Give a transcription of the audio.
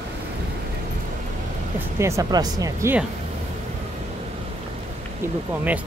Tem essa pracinha aqui, ó. Aqui do comércio.